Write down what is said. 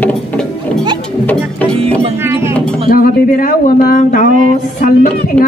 Anga bebera uamang da·o salmikpenga.